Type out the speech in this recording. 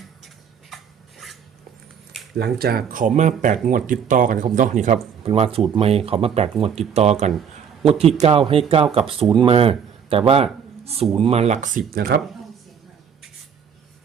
หลังจากเขามา8งวดติดต่อกันครับเนาะนี่ครับเป็นว่าสูตรใหม่เขามา8งวดติดต่อกัน งวดที่ 9 ให้ 9 กับ 0 มา แต่ว่า 0 มาหลัก 10 นะครับ